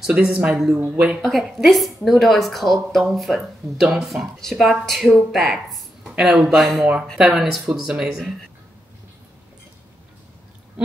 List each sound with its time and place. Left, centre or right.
0.0 s speech: centre
1.2 s a woman's voice: centre